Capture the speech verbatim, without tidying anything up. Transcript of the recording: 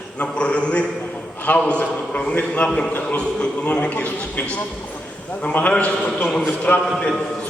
На проривних галузях, на проривних напрямках розвитку економіки і суспільства, намагаючись при тому не втратити.